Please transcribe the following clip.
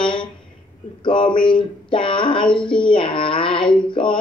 Comentarle algo.